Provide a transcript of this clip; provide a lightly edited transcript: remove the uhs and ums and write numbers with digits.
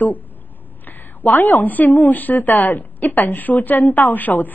王永信牧师的一本书《真道手册》。